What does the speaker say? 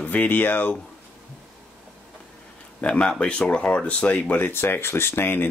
Video. That might be sort of hard to see, but it's actually standing.